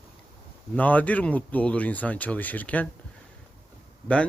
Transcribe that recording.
Nadir mutlu olur insan çalışırken. Ben